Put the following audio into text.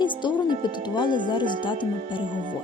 Сторони підготували за результатами переговорів.